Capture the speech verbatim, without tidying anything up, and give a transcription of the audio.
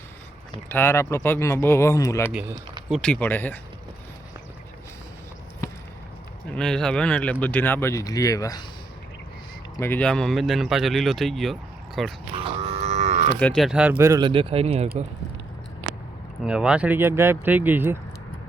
ઠાર આપણો પગમાં બહુ વહમું લાગે છે, ઉઠી પડે છે એના હિસાબે ને, એટલે બધીને આ બાજુ જ લઈ આવ્યા. બાકી જો આમાં મેદાન પાછો લીલો થઈ ગયો ખડ, કે અત્યારે ઠાર ભર્યો એટલે દેખાય નહીં હરખો. ને વાછડી ક્યાંક ગાયબ થઈ ગઈ છે.